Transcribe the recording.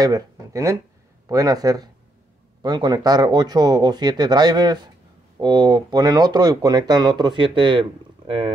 ¿Me entienden? Pueden conectar 8 o 7 drivers, o ponen otro y conectan otros 7.